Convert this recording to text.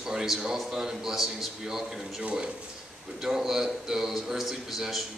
Parties are all fun and blessings we all can enjoy, but don't let those earthly possessions.